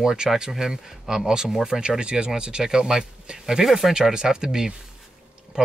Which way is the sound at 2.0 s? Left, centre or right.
Right.